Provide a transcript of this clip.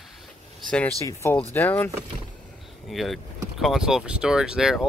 Center seat folds down. You got a console for storage there.